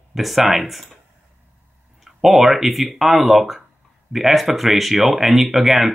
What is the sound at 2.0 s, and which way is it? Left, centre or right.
Speech, centre.